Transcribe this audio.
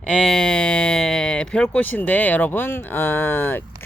별꽃인데 여러분.